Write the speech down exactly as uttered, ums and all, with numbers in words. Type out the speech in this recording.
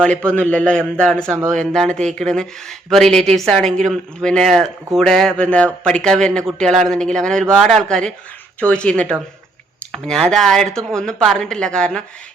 വളിപ്പൊന്നും ഇല്ലല്ലോ, എന്താണ് സംഭവം, എന്താണ് തേക്കണെന്ന്. ഇപ്പോൾ റിലേറ്റീവ്സ് ആണെങ്കിലും പിന്നെ കൂടെ പിന്നെ പഠിക്കാൻ വരുന്ന കുട്ടികളാണെന്നുണ്ടെങ്കിലും അങ്ങനെ ഒരുപാട് ആൾക്കാർ ചോദിച്ചിരുന്നു കേട്ടോ. അപ്പം ഞാനത് ആരുടെ ഒന്നും പറഞ്ഞിട്ടില്ല. കാരണം.